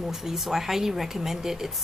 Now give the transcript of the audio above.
Smoothly, so I highly recommend it. It's